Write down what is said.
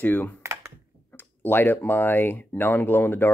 To light up my non-glow-in-the-dark.